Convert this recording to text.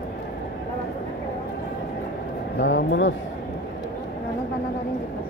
Vámonos. No nos van a dar indicaciones.